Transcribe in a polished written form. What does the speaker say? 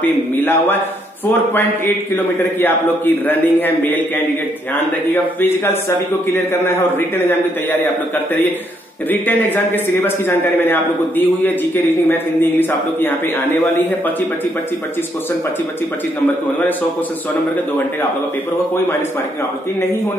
पे मिला हुआ है। 4.8 किलोमीटर की आप लोग की रनिंग है। मेल कैंडिडेट ध्यान रखिएगा, फिजिकल सभी को क्लियर करना है और रिटन एग्जाम की तैयारी आप लोग करते रहिए। रिटन एग्जाम के सिलेबस की जानकारी मैंने आप लोग को दी हुई है। GK, reasoning, math, Hindi, English आप लोग की यहाँ पे आने वाली है। 25 25 25 25 क्वेश्चन, 25 25 25 नंबर के होने वाले, 100 क्वेश्चन 100 नंबर के, 2 घंटे का आप लोग का पेपर होगा। कोई माइनस मार्किंग आप लोग की नहीं होने।